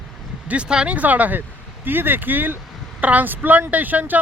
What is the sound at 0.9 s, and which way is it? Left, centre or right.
Speech, right.